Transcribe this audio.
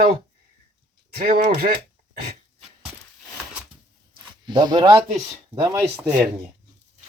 Треба вже добиратись до майстерні.